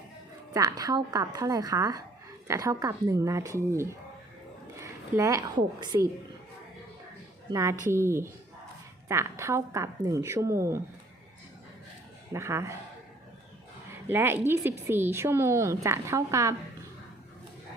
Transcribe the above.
จะเท่ากับเท่าไหร่คะ จะเท่ากับ 1 นาที และ 60 นาที จะเท่ากับ 1 ชั่วโมงนะคะ และ 24 ชั่วโมงจะเท่ากับ